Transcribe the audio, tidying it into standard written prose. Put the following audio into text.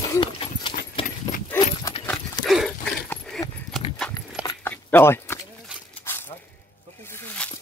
Rồi.